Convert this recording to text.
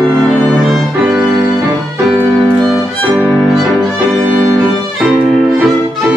(no speech)